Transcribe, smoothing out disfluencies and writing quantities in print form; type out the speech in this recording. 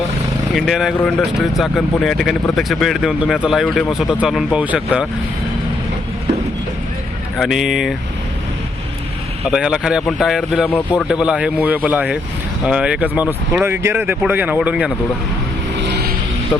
Indian agro industry, Chakan, Pune या ठिकाणी प्रत्यक्ष भेट देऊन तुम्ही याचा लाईव्ह डेमो स्वतः चालून पाहू शकता. आणि आता ह्याला खाली आपण टायर दिल्यामुळे पोर्टेबल आहे, मुव्हेबल आहे. एकच माणूस थोडं गेर ते पुढं घ्या ना, ओढून घ्या ना थोडं. तर.